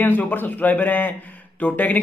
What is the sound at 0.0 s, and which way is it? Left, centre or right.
A man's voice, left.